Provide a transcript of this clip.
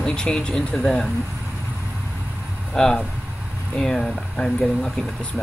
Change into them. And I'm getting lucky with this.